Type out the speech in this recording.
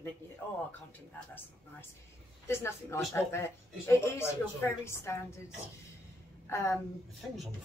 Oh, I can't drink that, that's not nice. There's nothing like that there. It is your very standard. The things on the